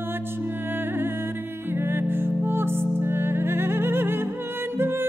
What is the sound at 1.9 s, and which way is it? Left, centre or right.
Music, right.